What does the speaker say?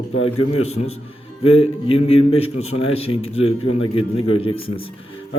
Toprağa gömüyorsunuz ve 20-25 gün sonra her şeyin düzelip yoluna girdiğini göreceksiniz.